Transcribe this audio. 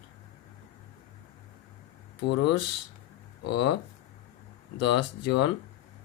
পুরুষ ও 10 জন।